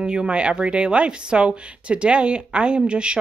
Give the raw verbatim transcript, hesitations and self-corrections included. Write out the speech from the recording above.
You my everyday life. So today I am just showing